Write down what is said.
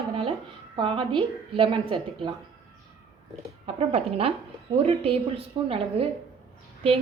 அதனால் பாதி லெமன் சேர்த்துக்கலாம். அப்புறம் பார்த்திங்கன்னா 1 டேபிள் ஸ்பூன் அளவு.